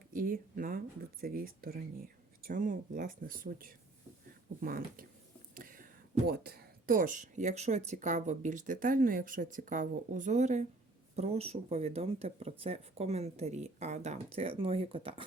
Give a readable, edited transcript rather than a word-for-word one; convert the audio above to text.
І на лицевій стороні. В цьому, власне, суть обманки. От. Тож, якщо цікаво більш детально, якщо цікаво узори, прошу, повідомте про це в коментарі. А, да, це ноги кота.